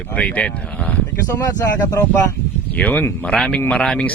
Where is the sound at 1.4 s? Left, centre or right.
Left.